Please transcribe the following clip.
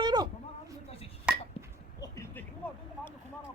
이러.